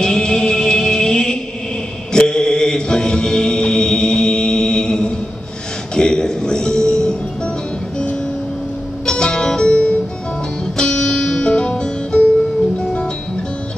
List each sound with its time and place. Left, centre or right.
0.0 s music: centre
2.1 s mantra: centre
5.9 s music: centre
9.0 s music: centre
10.8 s music: centre